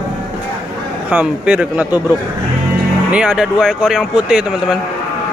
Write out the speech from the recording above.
Hampir kena tubruk. Ini ada dua ekor yang putih teman-teman.